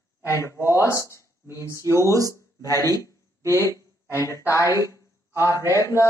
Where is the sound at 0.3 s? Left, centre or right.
Left.